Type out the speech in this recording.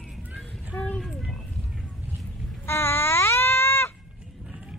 Ah!